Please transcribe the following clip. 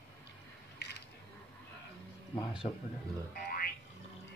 Masuk udah.